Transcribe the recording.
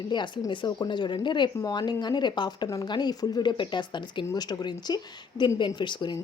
అసలు మిస్ అవ్వకుండా చూడండి. రేపు మార్నింగ్ కానీ రేపు ఆఫ్టర్నూన్ కానీ ఈ ఫుల్ వీడియో పెట్టేస్తాను స్కిన్ బూస్టర్ గురించి, దీని బెనిఫిట్స్ గురించి.